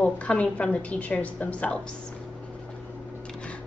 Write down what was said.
Coming from the teachers themselves.